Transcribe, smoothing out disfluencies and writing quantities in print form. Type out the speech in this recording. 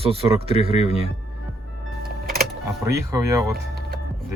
143 гривні. А проїхав я от.